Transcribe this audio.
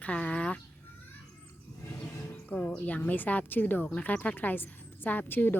คะ ก็ยังไม่ทราบชื่อดอกนะคะ ถ้าใครทราบชื่อดอก